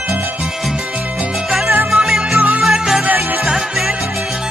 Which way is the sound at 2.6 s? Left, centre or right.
Centre.